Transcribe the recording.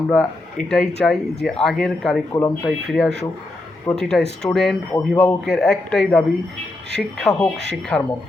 আমরা এটাই চাই যে আগের কারিকুলামটাই ফিরে আসুক। প্রতিটা স্টুডেন্ট, অভিভাবকের একটাই দাবি, শিক্ষা হোক শিক্ষার মতো।